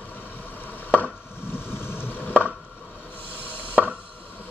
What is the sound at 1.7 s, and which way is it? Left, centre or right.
Boat, left.